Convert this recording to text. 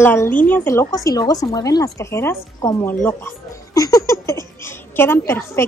Las líneas de locos y luego se mueven las cajeras como locas. Quedan perfectas.